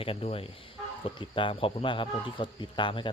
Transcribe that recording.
กันด้วย กดติดตามขอบคุณมากครับคนที่กดติดตามให้กัน